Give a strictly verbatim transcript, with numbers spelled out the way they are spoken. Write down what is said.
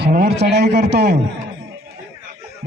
खोलवर चढाई करतोय.